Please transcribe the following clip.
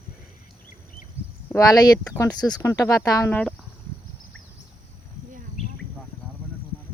వాళ్ళ ఎత్తుకుంటూ చూసుకుంటూ పోతా ఉన్నాడు.